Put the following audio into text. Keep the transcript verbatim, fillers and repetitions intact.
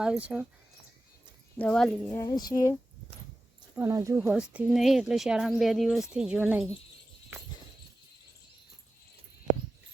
આવ્યો છે. દવા લઈ આવ્યા છીએ, પણ હજુ હોશ થયું નહીં, એટલે શાળામાં બે દિવસથી જો નહીં.